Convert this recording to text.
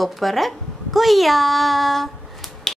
கொப்பரை கொய்யா.